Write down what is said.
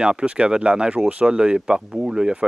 En plus qu'il y avait de la neige au sol, là, par bout, là, il a fallu